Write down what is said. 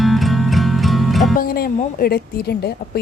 അപ്പോൾ അങ്ങനെ നമ്മൾ ഇവിടെ എത്തിയിട്ടുണ്ട്. അപ്പോൾ.